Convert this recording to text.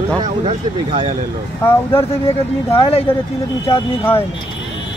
उधर से भी घायल है लोग। हाँ, उधर से भी एक आदमी घायल है, इधर से 3 आदमी 4 आदमी घायल है।